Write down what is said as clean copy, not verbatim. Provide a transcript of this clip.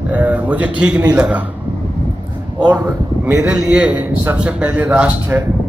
मुझे ठीक नहीं लगा। और मेरे लिए सबसे पहले राष्ट्र है।